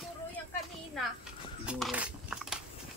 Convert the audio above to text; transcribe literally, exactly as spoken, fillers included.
Puro yung kanina. Siguro.